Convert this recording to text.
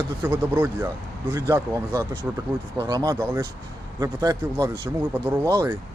До цього добродія. Дуже дякую вам за те, що ви піклуєтесь про громаду, але ж запитайте у влади, чому ви подарували.